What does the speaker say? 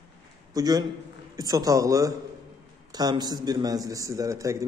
Bu gün 3 otaqlı təmirsiz bir mənzili sizlərə təqdim.